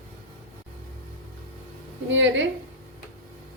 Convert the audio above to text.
ഇനിയൊരു